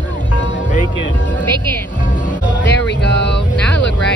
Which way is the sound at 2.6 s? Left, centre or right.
Left.